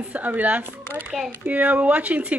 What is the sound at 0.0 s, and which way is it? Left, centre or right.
A woman's voice, right.